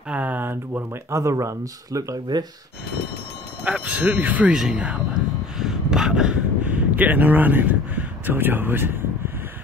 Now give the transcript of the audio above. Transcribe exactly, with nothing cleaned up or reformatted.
And one of my other runs looked like this. Absolutely freezing out, but getting a run in, told you I would.